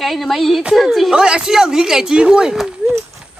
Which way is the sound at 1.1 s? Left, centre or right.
Centre.